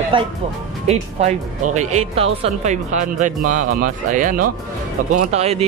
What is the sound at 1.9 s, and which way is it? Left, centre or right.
A man's voice, right.